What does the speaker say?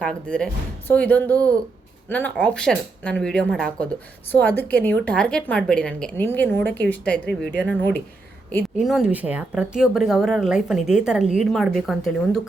ಆಗದಿದ್ರೆ so ಇದೊಂದು ನನ್ನ option, ನಾನು ವೀಡಿಯೋ ಮಾಡಿ ಹಾಕೋದು. ಸೊ ಅದಕ್ಕೆ ನೀವು ಟಾರ್ಗೆಟ್ ಮಾಡಬೇಡಿ ನನಗೆ. ನಿಮಗೆ ನೋಡೋಕ್ಕೆ ಇಷ್ಟ ಇದ್ದರೆ ವೀಡಿಯೋನ ನೋಡಿ. ಇದು ಇನ್ನೊಂದು ವಿಷಯ, ಪ್ರತಿಯೊಬ್ಬರಿಗೆ ಅವರವರ ಲೈಫನ್ನು ಇದೇ ಥರ ಲೀಡ್ ಮಾಡಬೇಕು ಅಂತೇಳಿ ಒಂದು.